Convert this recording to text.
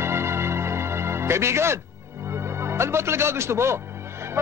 Kaibigan! Ano ba talaga gusto mo?